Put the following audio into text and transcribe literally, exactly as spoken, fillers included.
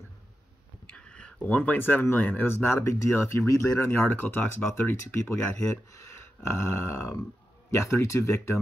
one point seven million. It was not a big deal. If you read later in the article, it talks about thirty-two people got hit. Um, yeah, thirty-two victims.